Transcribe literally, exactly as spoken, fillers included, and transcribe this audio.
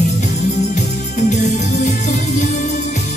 Đời thôi có nhau.